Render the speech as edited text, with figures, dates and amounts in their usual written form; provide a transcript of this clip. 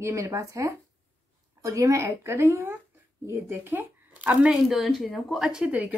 ये मेरे पास है और ये मैं ऐड कर रही हूँ। ये देखें, अब मैं इन दोनों चीज़ों को अच्छे तरीके